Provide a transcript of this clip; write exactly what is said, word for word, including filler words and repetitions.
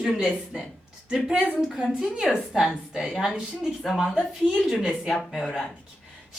Cümlesini the present continuous tense'te, yani şimdiki zamanda fiil cümlesi yapmayı öğrendik.